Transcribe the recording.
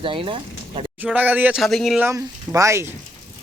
জানি না। 200 টাকা দিয়ে ছাতি কিনলাম ভাই।